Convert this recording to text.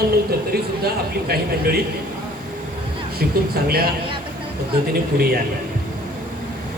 नव्हतं तरी सुद्धा आपली काही मंडळी शिकून चांगल्या पद्धतीने पुढे यायला.